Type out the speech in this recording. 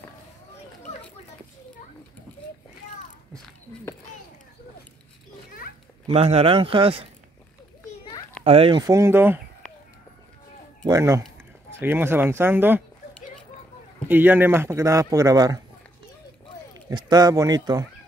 Más naranjas. Ahí hay un fondo. Bueno, seguimos avanzando. Y ya no hay más nada por grabar. Está bonito.